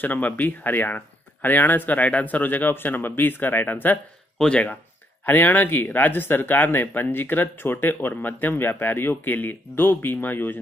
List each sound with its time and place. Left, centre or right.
0.0 s speech: left